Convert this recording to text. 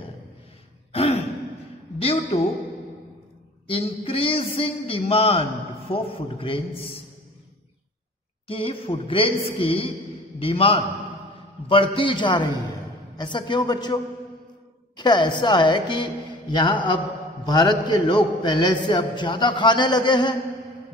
Due to increasing demand for food grains, कि food grains की demand बढ़ती जा रही है। ऐसा क्यों बच्चों? क्या ऐसा है कि यहां अब भारत के लोग पहले से अब ज्यादा खाने लगे हैं?